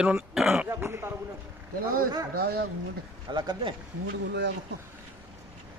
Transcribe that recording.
चलो हटाओ यार घूंघट, अलग कर दे, घूंघट खोलो यार।